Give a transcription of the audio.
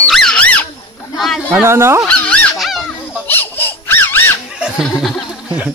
Ano, ano?